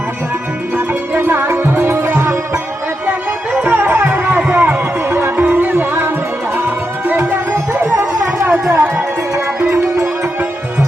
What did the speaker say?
राजा।